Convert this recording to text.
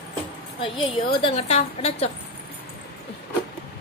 അയ്യോ, ഇതെങ്ങട്ടാ? അടച്ചോ.